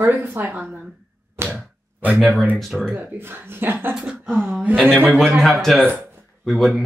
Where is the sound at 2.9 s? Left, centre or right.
Right.